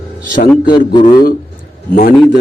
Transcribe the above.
சங்கர் குரு மனித.